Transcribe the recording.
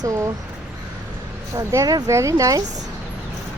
So they are very nice.